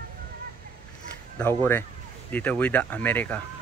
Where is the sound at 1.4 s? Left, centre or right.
Centre.